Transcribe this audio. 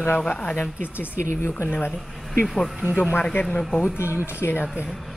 रहा होगा आज हम किस चीज़ की रिव्यू करने वाले। P14 जो मार्केट में बहुत ही यूज किए जाते हैं।